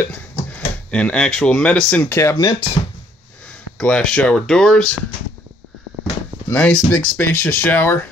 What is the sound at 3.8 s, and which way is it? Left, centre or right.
Speech, centre.